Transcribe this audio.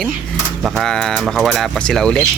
Baka makawala pa sila ulit.